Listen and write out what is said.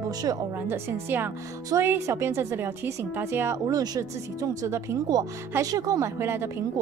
不是偶然的现象。所以，小编在这里要提醒大家，无论是自己种植的苹果，还是购买回来的苹果。